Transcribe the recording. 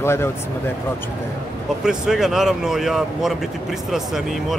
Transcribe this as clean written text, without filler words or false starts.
Gledaocima da je pročitaju? Pa pre svega, naravno, ja moram biti pristrasan i moram